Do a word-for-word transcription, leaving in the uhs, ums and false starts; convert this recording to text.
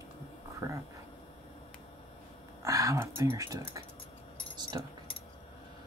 Crap. Ah, my finger stuck. Stuck.